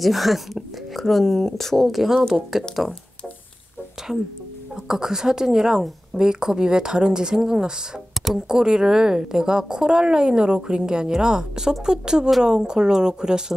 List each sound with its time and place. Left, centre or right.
0.0 s a sound: centre
1.0 s speech: centre
1.9 s a woman's voice: centre
4.8 s a woman's voice: centre